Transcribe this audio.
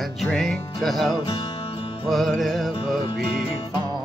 And drink to health, whatever befall.